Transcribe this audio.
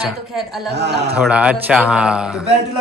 तो खैर अलग होगा थोड़ा। अच्छा हाँ। तो बेल्ट।